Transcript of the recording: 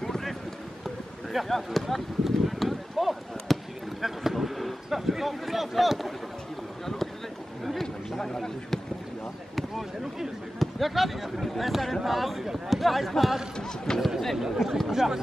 Ja, klar. Besser den Pass. Scheiß Pass.